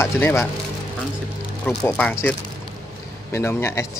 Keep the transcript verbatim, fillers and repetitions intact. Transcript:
Jenenge, Pak? Pangsit. Kerupuk pangsit. Minumnya es.